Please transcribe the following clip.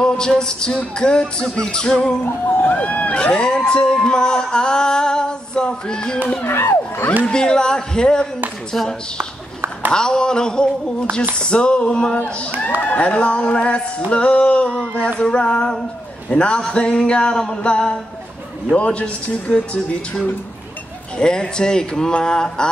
You're just too good to be true. Can't take my eyes off of you. You'd be like heaven to touch. I wanna hold you so much. At long last, love has arrived, and I thank God I'm alive. You're just too good to be true. Can't take my